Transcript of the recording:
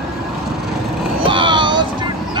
Wow, let's do